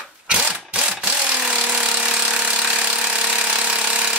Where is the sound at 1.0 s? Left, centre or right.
Right.